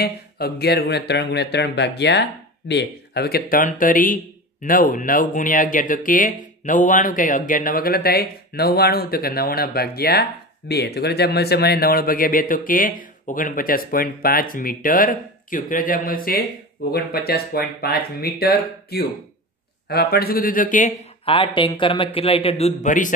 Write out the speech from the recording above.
11 ગુણ્યા 3 ગુણ્યા 3 ભાગ્યા 2. હવે કે 3 તરી 9, 9 ગુણ્યા 11 તો કે 99, કે 11 9 કેટલા થાય? 99. તો કે 99 ભાગ્યા 2, તો કેટલા જવાબ મળશે મને? 99 ભાગ્યા 2 તો કે 49.5 મીટર ક્યુબ. કેટલા જવાબ મળશે? 49.5 metre cube. હવે આપણને શું કીધું? તો કે આ ટેન્કરમાં કેટલા લીટર દૂધ ભરી